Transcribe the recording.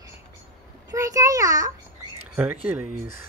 Where they are? Hercules.